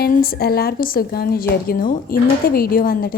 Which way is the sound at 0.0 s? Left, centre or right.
Left.